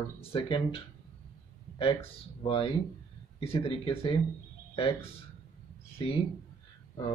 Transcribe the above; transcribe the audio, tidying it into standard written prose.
Second x Y, इसी तरीके से एक्स सी।